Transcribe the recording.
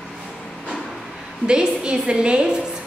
This is the lifts.